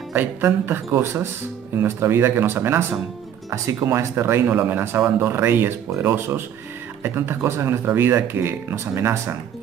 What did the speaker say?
Hay tantas cosas en nuestra vida que nos amenazan. Así como a este reino lo amenazaban dos reyes poderosos, hay tantas cosas en nuestra vida que nos amenazan.